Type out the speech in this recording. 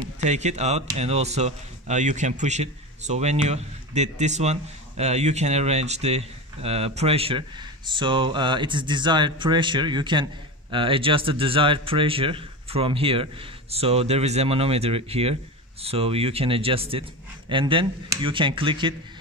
Take it out, and also you can push it. So when you did this one, you can arrange the pressure. So it is desired pressure. You can adjust the desired pressure from here. So there is a manometer here, so you can adjust it, and then you can click it.